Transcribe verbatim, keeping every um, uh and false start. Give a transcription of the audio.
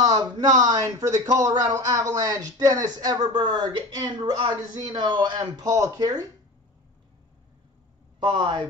Of nine for the Colorado Avalanche, Dennis Everberg, Andrew Agozzino, and Paul Carey. Five.